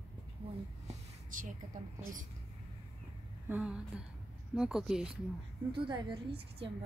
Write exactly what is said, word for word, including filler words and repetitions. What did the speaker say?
Вон, чайка там ходит. А, да. Ну, как я ее сниму? Ну туда вернись, к тем.